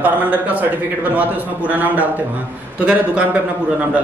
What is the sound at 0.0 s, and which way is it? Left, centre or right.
A man's voice, centre.